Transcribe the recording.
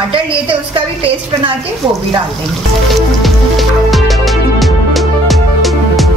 टमाटर लिए थे उसका भी पेस्ट बना के वो भी डाल देंगे।